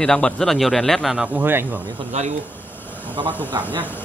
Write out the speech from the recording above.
Thì đang bật rất là nhiều đèn led là nó cũng hơi ảnh hưởng đến phần radio, các bác thông cảm nhé.